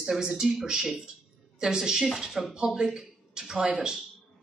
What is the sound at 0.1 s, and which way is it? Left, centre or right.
A woman's voice, centre.